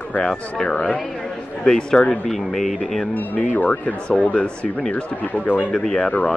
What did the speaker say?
Crafts era. They started being made in New York and sold as souvenirs to people going to the Adirondack.